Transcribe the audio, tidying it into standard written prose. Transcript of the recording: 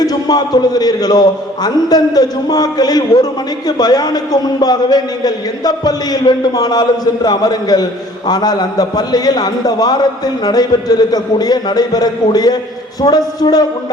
ஜும்மா தொழுகிறீர்களோ அந்தந்த ஜும்மாக்களில் 1 மணிக்கு பயானுக்கு முன்பாகவே நீங்கள் எந்த பள்ளியில் வேண்டுமானாலும் சென்று அமருங்கள். ஆனால் அந்த பள்ளியில் அந்த வாரத்தில் நடைபெறக்கூடிய சுட சுட.